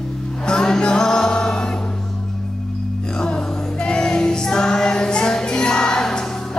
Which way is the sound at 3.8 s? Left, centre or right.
Left.